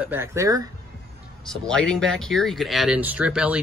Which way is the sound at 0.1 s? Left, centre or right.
Centre.